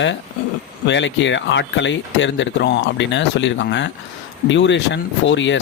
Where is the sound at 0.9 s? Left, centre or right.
Left.